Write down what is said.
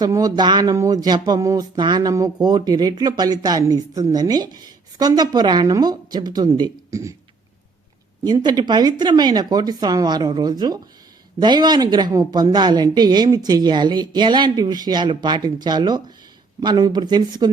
దానము, జపము, స్నానము కోటి రెట్లు ఫలితాన్ని ఇస్తుందని స్కంద పురాణము చెబుతుంది. ఇంతటి పవిత్రమైన కోటి సోమవారం రోజు దైవానుగ్రహము పొందాలంటే ఏమి చెయ్యాలి, ఎలాంటి విషయాలు పాటించాలో మనం ఇప్పుడు తెలుసుకుందాం.